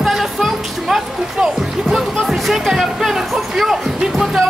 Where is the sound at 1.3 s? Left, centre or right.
Centre.